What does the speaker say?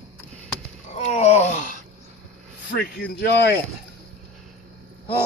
Oh, freaking giant.